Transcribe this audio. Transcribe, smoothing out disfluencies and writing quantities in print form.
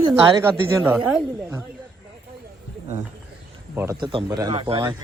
ആരെ കത്തിച്ചിട്ടുണ്ടോ? പടച്ച തമ്പുരാൻ.